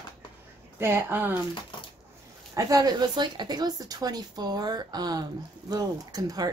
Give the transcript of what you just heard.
That I thought it was like, I think it was the 24 little